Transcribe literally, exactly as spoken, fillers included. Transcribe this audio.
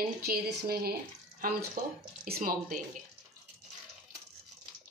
चीज़ इसमें है, हम इसको स्मोक देंगे।